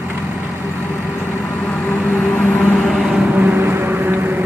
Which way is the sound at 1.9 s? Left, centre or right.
Left.